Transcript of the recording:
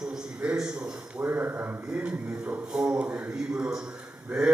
Y besos fuera también me tocó de libros.